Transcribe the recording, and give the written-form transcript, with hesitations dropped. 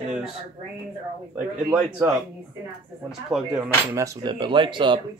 Is like it lights up when it's plugged in. I'm not gonna mess with it, but it lights up.